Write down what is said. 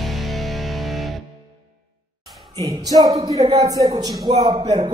E ciao a tutti ragazzi, eccoci qua per